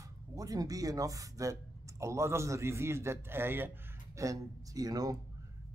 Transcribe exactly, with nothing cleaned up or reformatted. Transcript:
Wouldn't be enough that Allah doesn't reveal that ayah and, you know,